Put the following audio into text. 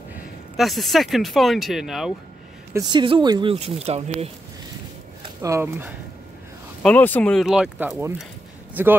That's the second find here now. See, there's always Wiltrums down here. I know someone who would like that one. There's a guy